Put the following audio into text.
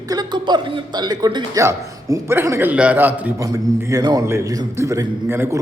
എന്തെങ്കിലുമൊക്കെ പറഞ്ഞ് തള്ളിക്കൊണ്ടിരിക്കുക. മൂപ്പരാണെങ്കിൽ എല്ലാ രാത്രി വന്ന് ഇങ്ങനെ ഓൺലൈനിൽ ഇരുന്നിട്ട് ഇവരെങ്ങനെ.